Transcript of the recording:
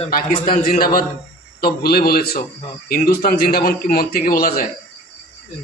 পাকিস্তান জিন্দাবাদ তো ভুলে বলেছো, হ্যাঁ। হিন্দুস্তান জিন্দাবাদ কি মন থেকে বলা যায়?